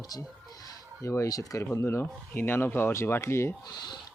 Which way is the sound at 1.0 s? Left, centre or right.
Left.